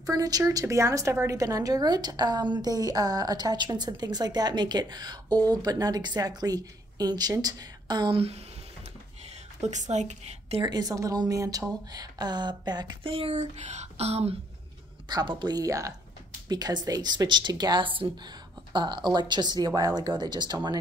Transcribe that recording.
Furniture, to be honest, I've already been under it. The attachments and things like that make it old, but not exactly ancient. Looks like there is a little mantle back there. Probably because they switched to gas and electricity a while ago. They just don't want